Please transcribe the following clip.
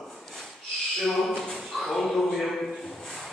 Trzymam, kontynuuję.